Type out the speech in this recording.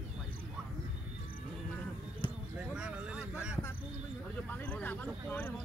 លេងមកលេងមក យកបានលេងបាន។